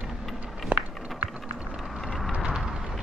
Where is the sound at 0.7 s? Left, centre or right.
Right.